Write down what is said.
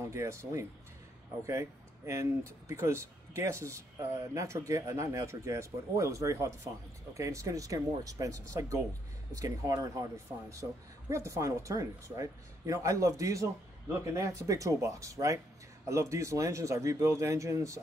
Gasoline, okay? And because gas is natural gas, not natural gas, but oil is very hard to find, okay? And it's going to just get more expensive. It's like gold. It's getting harder and harder to find. So we have to find alternatives, right? You know, I love diesel. Look at that. It's a big toolbox, right? I love diesel engines. I rebuild engines.